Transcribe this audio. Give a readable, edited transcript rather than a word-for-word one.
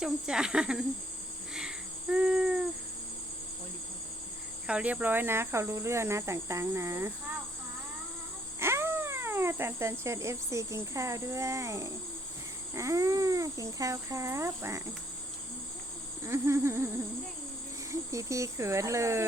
จงจาน เขาเรียบร้อยนะ เขารู้เรื่องนะต่างๆนะ ข้าวครับ ตันตันเชิญ FC กินข้าวด้วย กินข้าวครับอ่ะ พี่ๆเขินเลย